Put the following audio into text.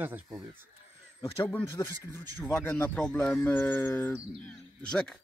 Powiedz. No, chciałbym przede wszystkim zwrócić uwagę na problem rzek.